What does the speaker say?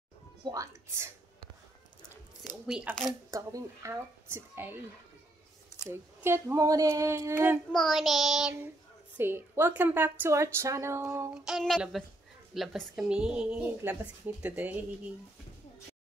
What? So we are going out today. So good morning. Good morning. See, welcome back to our channel. And Labas kami. Labas kami today.